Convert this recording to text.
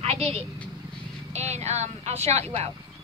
I did it. And I'll shout you out.